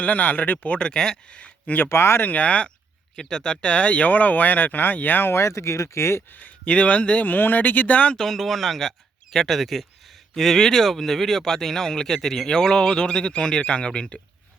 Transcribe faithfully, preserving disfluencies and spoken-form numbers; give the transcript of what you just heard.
நான் ஆல்ரெடி போட்டிருக்கேன். இங்கே பாருங்கள், கிட்டத்தட்ட எவ்வளோ உயரம் இருக்குன்னா என் உயரத்துக்கு இருக்குது. இது வந்து மூணு அடிக்கு தான் தோண்டுவோம் நாங்கள் கேட்டதுக்கு. இது வீடியோ, இந்த வீடியோ பார்த்தீங்கன்னா உங்களுக்கே தெரியும் எவ்வளோ தூரத்துக்கு தோண்டியிருக்காங்க அப்படின்ட்டு.